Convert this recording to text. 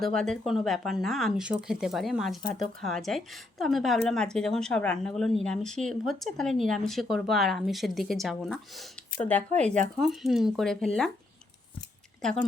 বাদের কোনো ব্যাপার না, আমিষও খেতে পারে, মাছ ভাতও খাওয়া যায়। তো আমি ভাবলাম আজকে যখন সব রান্নাগুলো নিরামিষই হচ্ছে তাহলে নিরামিষই করবো, আর আমিষের দিকে যাব না। তো দেখো এই দেখো করে ফেললাম। তো এখন।